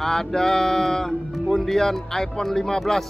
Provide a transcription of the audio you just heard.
Ada undian iPhone 15.